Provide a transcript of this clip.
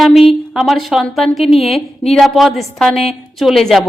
আমি আমার সন্তানকে নিয়ে নিরাপদ স্থানে চলে যাব।